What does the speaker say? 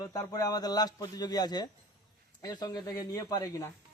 তারপরে আমাদের লাস্ট প্রতিযোগী আছে, এর সঙ্গে থেকে নিয়ে পারে কিনা।